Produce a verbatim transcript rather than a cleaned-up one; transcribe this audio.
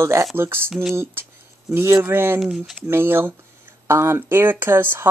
That looks neat. Neoren male. Um, Erica's.